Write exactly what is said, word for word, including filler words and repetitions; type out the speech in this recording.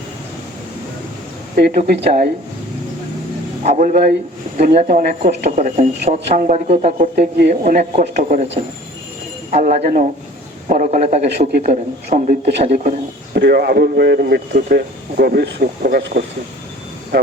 এইটুকুই চাই। আবুল ভাই দুনিয়াতে অনেক কষ্ট করেছেন, সৎ সাংবাদিকতা করতে গিয়ে অনেক কষ্ট করেছেন। আল্লাহ যেন পরকালে তাকে সুখী করেন, সমৃদ্ধশালী করেন। প্রিয় আবুল ভাইয়ের মৃত্যুতে গভীর শোক প্রকাশ করছি।